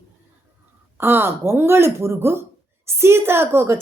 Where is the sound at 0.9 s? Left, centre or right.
Right.